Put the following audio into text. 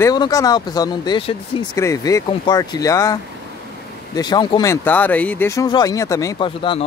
Inscreva no canal, pessoal. Não deixa de se inscrever, compartilhar, deixar um comentário aí, deixa um joinha também para ajudar nós.